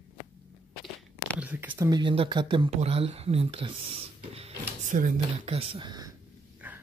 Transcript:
Parece que están viviendo acá temporal mientras se vende la casa.